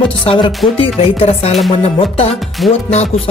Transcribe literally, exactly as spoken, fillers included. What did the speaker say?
ಸಾವಿರ ಕೋಟಿ, ರೈತರ ಸಾಲ ಮನ್ನಾ ಮೊತ್ತ ಮೂವತ್ನಾಲ್ಕು.